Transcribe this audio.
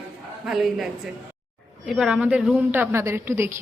ভালোই লাগছে। এবার আমাদের রুমটা আপনাদের একটু দেখি।